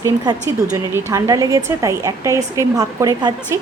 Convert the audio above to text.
খাচ্ছি, দুজনেরই ঠান্ডা লেগেছে তাই একটা আইসক্রিম ভাগ করে খাচ্ছি।